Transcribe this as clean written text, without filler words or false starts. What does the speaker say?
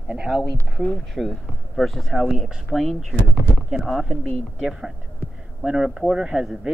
And how we prove truth versus how we explain truth can often be different. When a reporter has